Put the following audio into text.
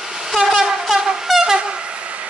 (no speech)